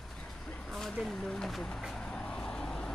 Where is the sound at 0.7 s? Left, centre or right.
Centre.